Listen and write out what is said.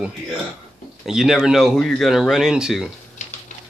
Yeah. And you never know who you're going to run into.